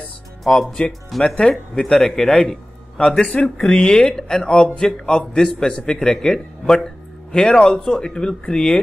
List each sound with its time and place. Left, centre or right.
0.4 s a man's voice: centre